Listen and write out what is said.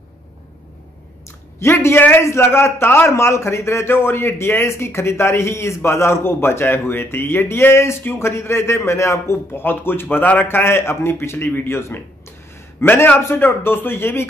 ये डीआईएस लगातार माल खरीद रहे थे और ये डीआईएस की खरीदारी ही इस बाजार को बचाए हुए थी। ये डीआईएस क्यों खरीद रहे थे, मैंने आपको बहुत कुछ बता रखा है अपनी पिछली वीडियोस में। मैंने आपसे दोस्तों ये भी